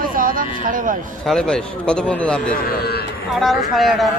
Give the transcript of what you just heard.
দাম 22.5। 22.5। কত পর্যন্ত দাম দিয়েছে? 18, 18.5।